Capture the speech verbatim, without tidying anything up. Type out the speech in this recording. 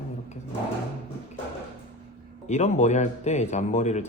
이렇게 해서 이렇게. 이런 머리 할 때 이제 앞머리를.